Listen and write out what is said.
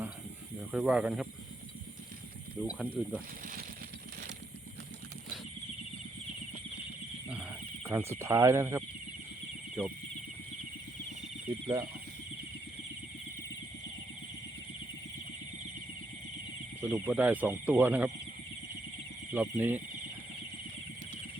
เดี๋ยวค่อยว่ากันครับ ดูคันอื่นก่อน คันสุดท้ายแล้วนะครับ จบ คลิปแล้ว สรุปว่าได้สองตัวนะครับ รอบนี้